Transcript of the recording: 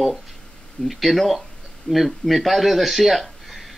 que no, mi padre decía,